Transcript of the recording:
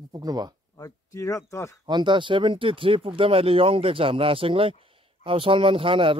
पुग्नुभयो? 73। अन्त 73 पुग्दा पनि अहिले यङ देख्छ हाम्रो आसेङलाई। अब सलमान खानहरू।